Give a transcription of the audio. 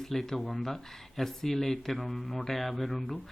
అయితే 100, ఎస్సీలు అయితే 152.